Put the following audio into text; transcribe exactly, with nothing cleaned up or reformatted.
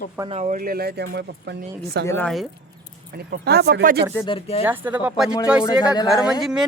पप्पांना आवडलेला आहे, त्यामुळे पप्पांनी घेतलेला आहे आणि पप्पा सगळे हा पप्पाची करते धरते आहे. जास्त तर पप्पाची चॉईस पप्पांमुळे एवढं झालेलं आहे का घर आहे. म्हणजे मेन.